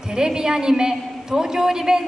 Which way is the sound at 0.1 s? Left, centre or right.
Centre.